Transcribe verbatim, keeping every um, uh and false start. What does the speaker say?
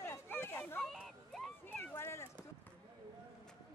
Las tuyas, ¿no? Sí, igual a las tuyas.